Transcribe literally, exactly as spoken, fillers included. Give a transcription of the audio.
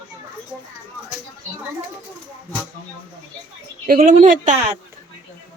এগুলো মনে হয় তাঁত।